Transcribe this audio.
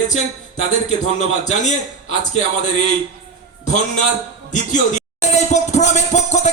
তাদেরকে ধন্যবাদ জানিয়ে আজকে আমাদের এই ধর্নার দ্বিতীয় এই ফোরামের পক্ষ থেকে।